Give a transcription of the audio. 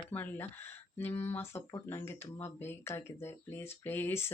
ಮಾಡಲಿಲ್ಲ. ನಿಮ್ಮ ಸಪೋರ್ಟ್ ನನಗೆ ತುಂಬ ಬೇಕಾಗಿದೆ. Please please.